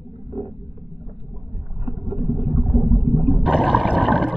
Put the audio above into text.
(no speech)